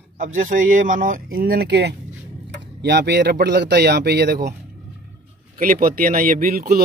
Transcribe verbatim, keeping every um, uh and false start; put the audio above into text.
अब जैसे ये मानो इंजन के यहाँ पे रबड़ लगता है, यहाँ पे ये देखो क्लिप होती है ना, ये बिल्कुल।